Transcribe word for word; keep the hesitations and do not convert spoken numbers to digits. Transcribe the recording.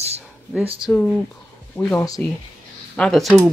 This tube, we gonna see. Not the tube.